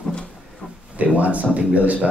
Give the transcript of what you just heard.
They want something really special.